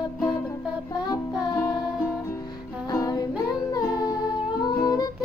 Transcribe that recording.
I remember all the